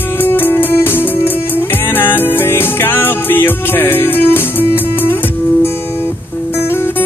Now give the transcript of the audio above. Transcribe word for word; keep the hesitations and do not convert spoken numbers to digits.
And I think I'll be okay.